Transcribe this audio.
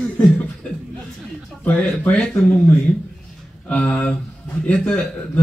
Поэтому мы это.